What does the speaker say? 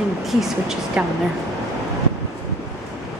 Key switches down there.